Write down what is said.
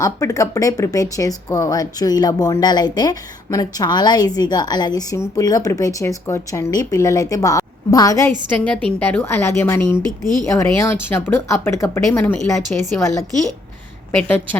అప్పటికప్పుడే ప్రిపేర్ చేసుకోవచ్చు. ఇలా బోండాలు అయితే మనకు చాలా ఈజీగా అలాగే సింపుల్గా ప్రిపేర్ చేసుకోవచ్చు అండి. పిల్లలైతే బాగా ఇష్టంగా తింటారు. అలాగే మన ఇంటికి ఎవరైనా వచ్చినప్పుడు అప్పటికప్పుడే మనం ఇలా చేసి వాళ్ళకి పెట్టొచ్చు.